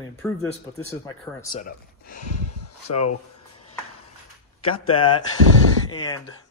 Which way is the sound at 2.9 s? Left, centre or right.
Left.